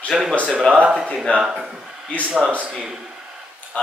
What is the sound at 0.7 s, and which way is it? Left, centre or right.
Speech, right.